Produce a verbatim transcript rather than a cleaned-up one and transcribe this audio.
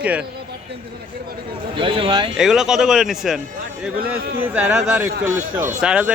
ভাই। এগুলো কত করে নিচ্ছেন? এগুলো চার হাজার একচল্লিশশো। চার হাজার।